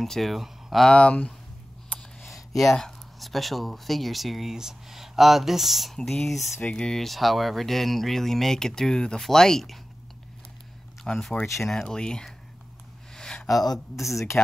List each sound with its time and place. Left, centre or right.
0.0 s speech: centre
0.8 s speech: centre
6.6 s speech: centre
11.1 s speech: centre
13.1 s a sound: centre
13.9 s speech: centre